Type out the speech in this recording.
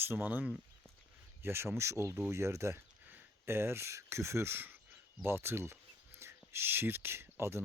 Müslümanın yaşamış olduğu yerde eğer küfür, batıl, şirk adına